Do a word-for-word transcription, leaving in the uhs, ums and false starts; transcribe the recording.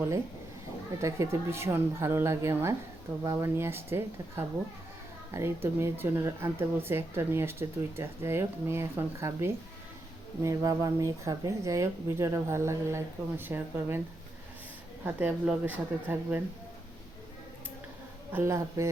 বলে। এটা খেতে ভীষণ ভালো লাগে আমার। তো বাবা নিয়ে আসছে, এটা খাবো। আর এই তো মেয়ের জন্য আনতে বলছে, একটা নিয়ে আসছে, দুইটা। যাই হোক, মেয়ে এখন খাবে, মেয়ের বাবা মেয়ে খাবে। যাই হোক, ভিডিওটা ভালো লাগে like comment share করবেন, হাতে ব্লগের সাথে থাকবেন। আল্লাহ হাফেজ।